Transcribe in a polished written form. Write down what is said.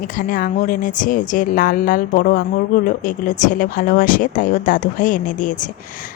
এখানে আঙুর এনেছে, ওই যে লাল লাল বড় আঙুরগুলো, এগুলো ছেলে ভালোবাসে, তাই ওর দাদুভাই এনে দিয়েছে।